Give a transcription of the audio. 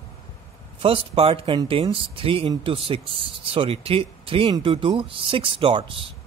First part contains 3 into 2, 6 dots.